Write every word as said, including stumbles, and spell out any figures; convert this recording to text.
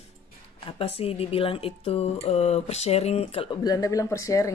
Apa sih dibilang itu uh, versharing, kalau Belanda bilang versharing.